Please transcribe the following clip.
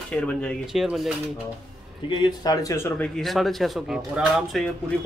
Chair बन जाएगी। Chair बन जाएगी। हाँ ठीक है, ये 650 रुपए की है। 650 की। और आराम से ये पूरी।